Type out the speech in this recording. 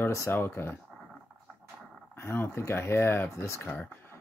Celica. I don't think I have this car.